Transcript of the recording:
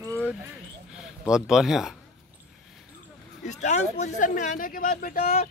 बहुत बढ़िया। Stance position में आने के बाद बेटा।